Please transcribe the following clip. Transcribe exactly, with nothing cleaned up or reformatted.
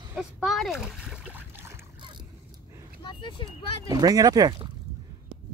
It's spotted. My fish's brother. Bring it up here.